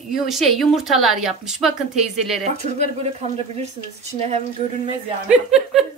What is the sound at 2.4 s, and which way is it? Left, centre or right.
Speech, right.